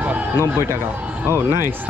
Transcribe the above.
90 টাকা। ও নাইস।